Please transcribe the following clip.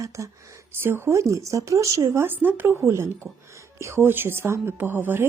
Сьогодні запрошую вас на прогулянку і хочу з вами поговорити.